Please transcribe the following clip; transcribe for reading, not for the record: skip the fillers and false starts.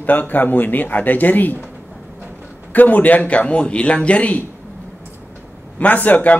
Kamu ini ada jari. Kemudian kamu hilang jari. Masa kamu